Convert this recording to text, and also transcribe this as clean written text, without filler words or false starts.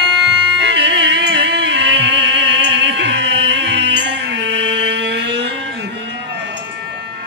(no speech)